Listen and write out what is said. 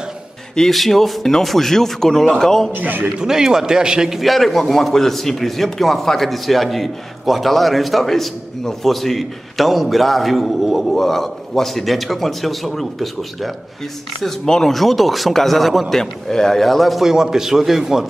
E o senhor não fugiu, ficou no local? De jeito nenhum, até achei que era alguma coisa simplesinha, porque uma faca de serra de cortar laranja talvez não fosse tão grave o acidente que aconteceu sobre o pescoço dela. E vocês moram juntos ou são casados há quanto tempo? Ela foi uma pessoa que eu encontrei.